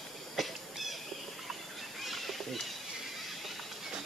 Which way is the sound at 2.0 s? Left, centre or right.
Centre.